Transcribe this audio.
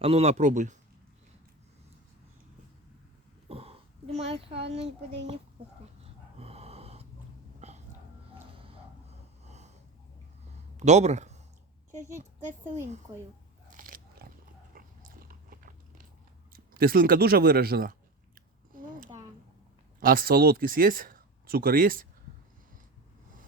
А ну на, пробуй. Думаю, що воно буде невкусно. Добре? Чуть-чуть кислинкою. Кислинка дуже виражена. Ну да. А солодкість є? Цукор є?